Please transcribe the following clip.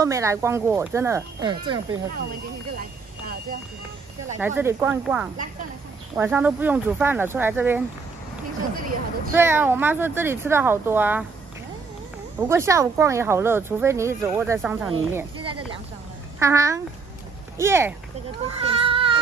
都没来逛过，真的。哎，这样背还那我们今天就来啊，这样子就来来这里逛一逛。来，上来上。晚上都不用煮饭了，出来这边。听说这里有好多吃。对啊，我妈说这里吃的好多啊。不过下午逛也好热，除非你一直窝在商场里面。现在就凉爽了。哈哈，耶。这个不行。